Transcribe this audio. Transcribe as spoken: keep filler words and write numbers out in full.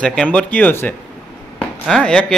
Carrom board কি হৈছে? হা, এয়া।